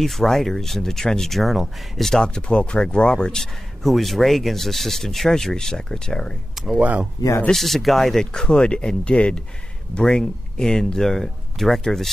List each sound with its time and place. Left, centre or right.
0.0 s speech: centre
2.2 s speech: centre
3.3 s speech: centre
6.5 s speech: centre
6.8 s speech: right
7.5 s speech: centre